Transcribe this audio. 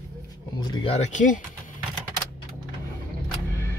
Vamos ligar aqui.